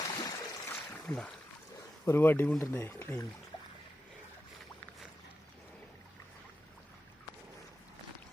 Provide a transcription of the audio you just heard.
ഒരു വടി കൊണ്ടുണ്ടേ ക്ലീൻ.